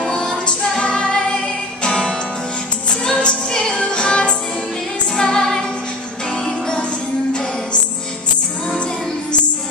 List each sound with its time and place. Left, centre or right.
0.0 s music: centre
5.1 s music: centre
6.3 s music: left